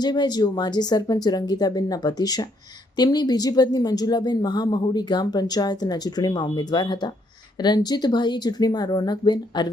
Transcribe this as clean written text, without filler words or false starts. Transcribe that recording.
સંજયભાઈ જેઓ માજી સરપંચ રંગીતાબેનના પતિ છે. તેમની બીજી પત્ની મંજુલાબેન મહામહુડી ગ્રામ પંચાયતના ચૂંટણીમાં ઉમેદવાર હતા. રંજીતભાઈએ ચૂંટણીમાં રોનકબેન.